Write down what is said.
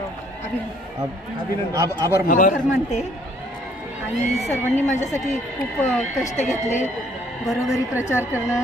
आभार. आभार मानते आणि सर्वांनी माझ्यासाठी खूप कष्ट घेतले, घरोघरी प्रचार करणं.